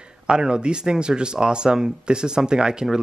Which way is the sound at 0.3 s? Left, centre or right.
Right.